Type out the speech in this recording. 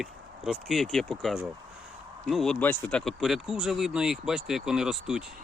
Ростки, які я показував. Ну от бачите, так от по рядку вже видно їх, бачите, як вони ростуть.